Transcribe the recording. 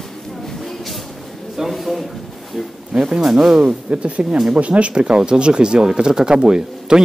Samsung. Ну, я понимаю, но это фигня. Мне больше, знаешь, прикалывает? LG сделали, который как обои. То